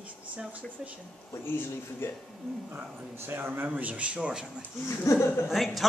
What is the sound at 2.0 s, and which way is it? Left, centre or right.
Speech, left.